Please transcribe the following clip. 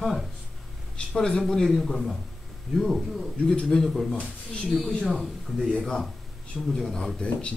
8. 18에서 n분의 1이니까 얼마? 6. 6. 6의 두 배니까 얼마? 12. 끝이야. 근데 얘가 시험 문제가 나올 때.